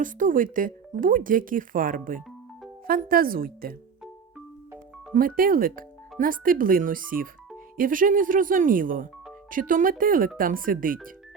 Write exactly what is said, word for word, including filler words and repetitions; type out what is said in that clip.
Використовуйте будь-які фарби. Фантазуйте. Метелик на стеблину сів, і вже не зрозуміло, чи то метелик там сидить,